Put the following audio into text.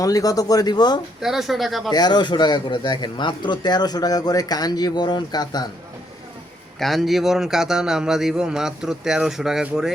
Only কত করে দিব? 1300 টাকা পাচ্ছেন। 1300 টাকা করে। দেখেন মাত্র 1300 টাকা করে কাঞ্জিভরম কাতান, কাঞ্জিভরম কাতান আমরা দিব মাত্র 1300 টাকা করে।